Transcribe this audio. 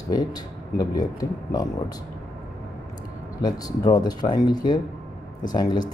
Weight W acting downwards. So let's draw this triangle here. This angle is